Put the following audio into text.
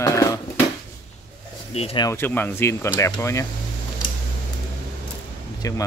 Đi theo chiếc màng zin còn đẹp các bác nhé. Chiếc màng.